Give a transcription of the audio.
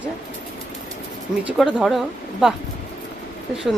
নিচু করে ধরো, বাহ, খুব সুন্দর।